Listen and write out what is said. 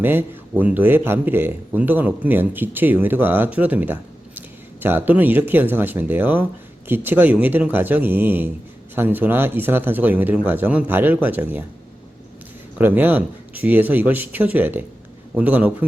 온도에 반비례. 온도가 높으면 기체 용해도가 줄어듭니다. 자, 또는 이렇게 연상하시면 돼요. 기체가 용해되는 과정이 산소나 이산화탄소가 용해되는 과정은 발열 과정이야. 그러면 주위에서 이걸 식혀줘야 돼. 온도가 높으면.